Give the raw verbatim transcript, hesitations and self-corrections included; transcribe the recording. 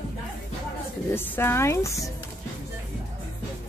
So this size.